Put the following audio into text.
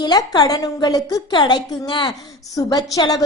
கடன் உங்களுக்கு கிடைக்குங்க. சுப செலவு.